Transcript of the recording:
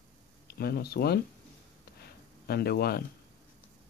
Minus 1 and 1.